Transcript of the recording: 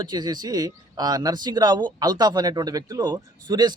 వచ్చేసేసి నర్సింగ్రావు, అల్తాఫ్ అనేటువంటి వ్యక్తులు సురేష్.